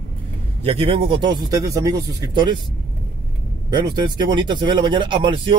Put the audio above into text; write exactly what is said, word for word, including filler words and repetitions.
Y aquí vengo con todos ustedes, amigos suscriptores. Vean ustedes qué bonita se ve la mañana. Amaneció.